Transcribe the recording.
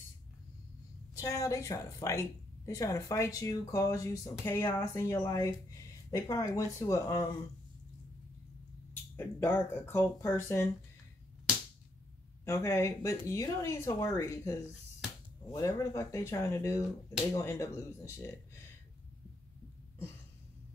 Child, they try to fight. They try to fight you, cause you some chaos in your life. They probably went to a dark occult person. Okay, but you don't need to worry because whatever the fuck they trying to do, they gonna end up losing shit.